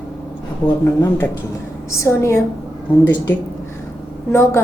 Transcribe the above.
আপু, আপনার নামটা কি? সোনিয়া। Home district? Naogaon.